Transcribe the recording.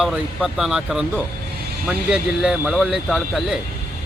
2024ರಂದು ಮಂಡ್ಯ ಜಿಲ್ಲೆ ಮಳವಳ್ಳಿ ತಾಲೂಕಲ್ಲಿ.